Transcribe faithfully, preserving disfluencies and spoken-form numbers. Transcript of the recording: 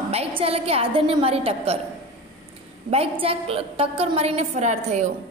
Bike ચાલકે આધેડને મારી ટક્કર. બાઇક ચાલક ટક્કર મારીને ફરાર થયો.